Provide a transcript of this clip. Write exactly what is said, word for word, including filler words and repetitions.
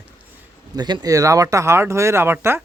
দেখেন, এই রাবারটা হার্ড হয়ে রাবারটা।